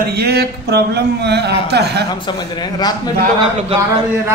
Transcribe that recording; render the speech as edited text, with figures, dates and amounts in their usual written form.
ये एक प्रॉब्लम आता है, हम समझ रहे हैं। रात में भी लोग आप लोग 12 बजे।